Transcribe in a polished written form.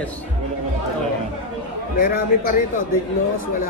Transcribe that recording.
Wala. Marami pa rito. Dignos, wala.